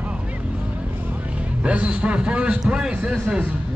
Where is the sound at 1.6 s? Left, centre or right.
Right.